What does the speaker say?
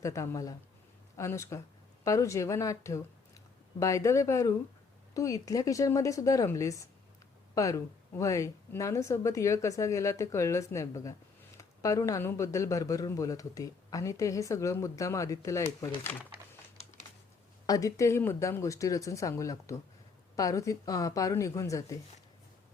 आम्हाला. अनुष्का, पारू, जेवण आत ठेव. By the way Paru, तू इथल्या किचनमध्ये सुद्धा रमलीस. पारू, व्हय, नानूसोबत येळ कसा गेला ते कळलंच नाही बघा. पारू नानूबद्दल भरभरून बोलत होती आणि ते हे सगळं मुद्दाम आदित्यला ऐकवत होती. आदित्यही मुद्दाम गोष्टी रचून सांगू लागतो. पारू निघून जाते.